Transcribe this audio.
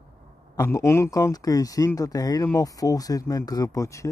Aan de onderkant kun je zien dat hij helemaal vol zit met druppeltjes.